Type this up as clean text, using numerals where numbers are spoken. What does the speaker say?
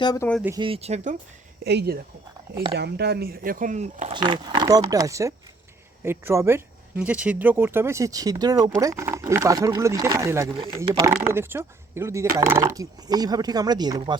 হবে তোমাদের দেখিয়ে দিচ্ছি একদম। এই যে দেখো, এই ড্রামটা এরকম যে টবটা আছে, এই টবের নিচে ছিদ্র করতে হবে, সেই ছিদ্রের ওপরে এই পাথরগুলো দিতে কাজে লাগবে। এই যে পাথরগুলো দেখছো, এগুলো দিতে কাজে লাগবে। কি এইভাবে ঠিক আমরা দিয়ে দেবো।